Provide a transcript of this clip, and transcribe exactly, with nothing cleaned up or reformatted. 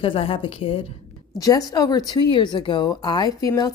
Because I have a kid. Just over two years ago, I, female.